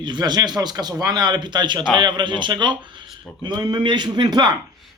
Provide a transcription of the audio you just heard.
Wydarzenie zostało skasowane, ale pytajcie Atreya w razie czego. Spoko. No i my mieliśmy pewien plan.